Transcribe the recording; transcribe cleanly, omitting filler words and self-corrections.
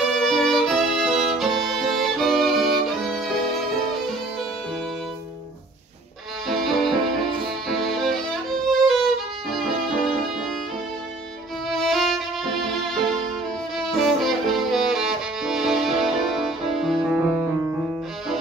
(no speech)